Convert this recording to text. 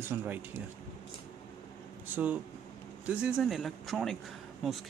This one right here. So this is an electronic mosquito.